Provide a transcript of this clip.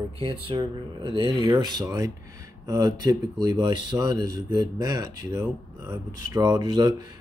Cancer, any earth sign, typically by sun is a good match, you know. With astrologers.